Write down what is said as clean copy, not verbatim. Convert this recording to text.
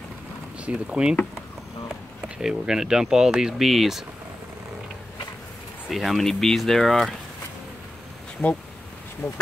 See the queen? Okay, we're going to dump all these bees. See how many bees there are? Smoke. Smoke.